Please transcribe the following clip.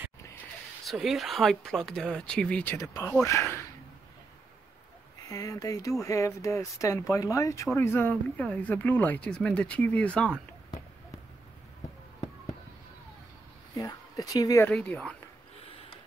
So here I plug the TV to the power, and I do have the standby light, or is a blue light. It means the TV is on. Yeah, the TV already on.